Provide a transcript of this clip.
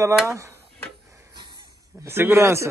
Ela... Segurança.